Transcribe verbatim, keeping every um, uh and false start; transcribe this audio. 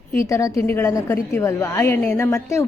ಈ ಥರ ತಿಂಡಿಗಳನ್ನು ಕರಿತೀವಲ್ವ, ಆ ಎಣ್ಣೆಯನ್ನು ಮತ್ತೆ.